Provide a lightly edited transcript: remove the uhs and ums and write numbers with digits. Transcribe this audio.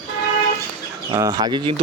আগে কিন্তু।